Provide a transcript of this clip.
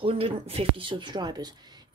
150 subscribers.